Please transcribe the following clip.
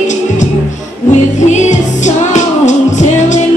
With his song, telling.